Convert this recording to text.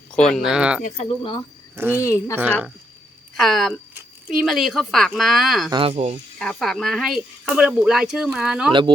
คนนะฮะ เนี่ยค่ะลูกเนาะนี่นะครับ ค่ะพี่มารีเขาฝากมา ครับผม ค่ะฝากมาให้เขาระบุรายชื่อมาเนาะ ระบุ